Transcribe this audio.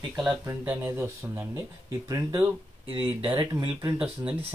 Colour print అనేది వస్తుందండి. ఈ ప్రింట్ ఇది direct mill print వస్తుందండి.